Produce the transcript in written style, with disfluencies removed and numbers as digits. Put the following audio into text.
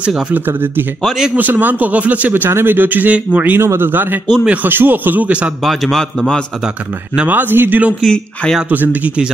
से गाफलत कर देती है। और एक मुसलमान को गफलत से बचाने में जो चीजें मुईन व मददगार हैं उनमें खुशू और खुज़ू के साथ बाजमात नमाज अदा करना है। नमाज ही दिलों की हयात व जिंदगी की।